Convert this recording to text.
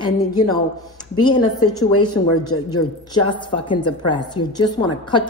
And, you know, be in a situation where you're just fucking depressed. You just want to cut